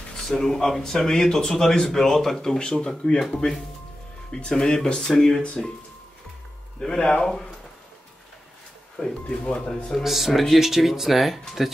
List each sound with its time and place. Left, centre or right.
0.3 s speech: centre
6.8 s speech: centre
8.9 s speech: centre
9.9 s speech: centre